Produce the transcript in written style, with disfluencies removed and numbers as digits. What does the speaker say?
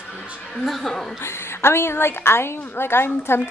No. I mean, like I'm tempted.